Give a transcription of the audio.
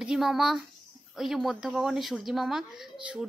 সূর্যি মামা, ওই যে মধ্য গগনে সূর্যি মামা।